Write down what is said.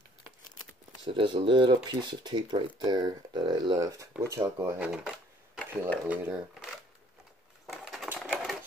So there's a little piece of tape right there that I left, which I'll go ahead and peel out later.